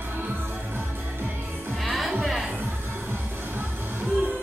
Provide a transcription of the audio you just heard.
And then.